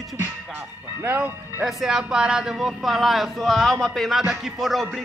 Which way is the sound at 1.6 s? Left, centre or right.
Centre.